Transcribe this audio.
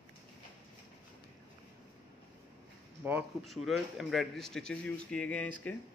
बहुत खूबसूरत embroidery stitches use किए गए हैं इसके।